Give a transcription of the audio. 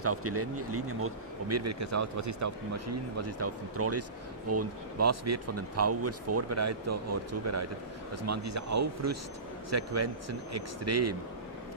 Auf die Linie muss und mir wird gesagt, was ist auf den Maschinen, was ist auf den Trolleys und was wird von den Towers vorbereitet oder zubereitet, dass man diese Aufrüstsequenzen extrem